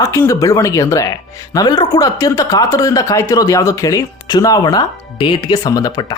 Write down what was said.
Shocking ಬೆಳವಣಿಗೆ ಅಂದ್ರೆ ನಾವೆಲ್ಲರೂ ಕೂಡ ಅತ್ಯಂತ ಕಾತರದಿಂದ ಕಾಯ್ತಿರೋದು ಯಾವ್ದಕ್ಕೆ ಹೇಳಿ? ಚುನಾವಣಾ ಡೇಟ್ಗೆ ಸಂಬಂಧಪಟ್ಟ.